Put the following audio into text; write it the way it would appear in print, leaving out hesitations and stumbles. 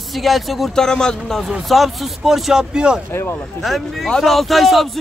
Gelse kurtaramaz bundan sonra. Samsunspor şampiyon. Eyvallah. Teşekkür ederim. Abi Altay Samsun.